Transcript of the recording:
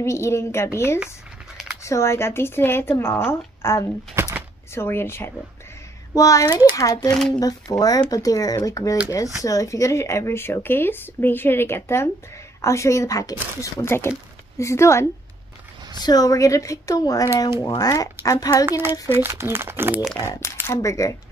Be eating Gubbies. So I got these today at the mall. So we're gonna try them. Well, I already had them before, but they're like really good. So if you go to ever Showcase, make sure to get them. I'll show you the package. Just 1 second. This is the one. So we're gonna pick the one I want. I'm probably gonna first eat the hamburger.